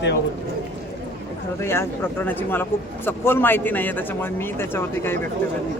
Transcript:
खरं तर या प्रकरणाची मला खूप सखोल माहिती नाही आहे, त्याच्यामुळे मी त्याच्यावरती काही वक्तव्य नाही.